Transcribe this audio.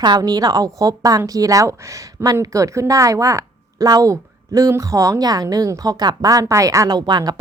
ราวนี้เราเอาครบบางทีแล้ว มันเกิดขึ้นได้ว่าเราลืมของอย่างหนึ่งพอกลับบ้านไปอ่ะเราวางกระเป๋า